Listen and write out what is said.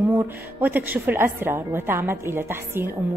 وتكشف الأسرار وتعمد إلى تحسين أمور.